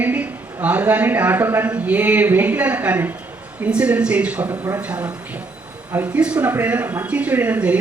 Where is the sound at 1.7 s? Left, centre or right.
Right.